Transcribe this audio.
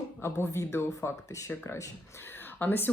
Або відеофакти ще краще. А на сьогодні.